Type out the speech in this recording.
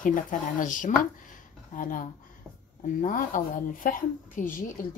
الا كان على الجمر على النار أو على الفحم كيجي.